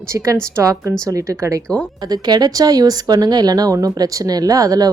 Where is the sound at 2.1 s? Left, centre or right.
Right.